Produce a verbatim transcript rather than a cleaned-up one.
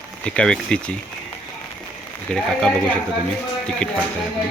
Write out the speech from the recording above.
एका व्यक्तीची. इकडे काका बघू शकता तुम्ही, तिकीट फाडताय आपण.